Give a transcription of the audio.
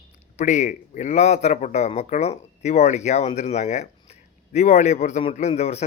இப்படி எல்லா தரப்பட்ட மக்களும் தீபாவளிக்காக வந்திருந்தாங்க. தீபாவளியை பொறுத்த மட்டும் இந்த வருஷம்.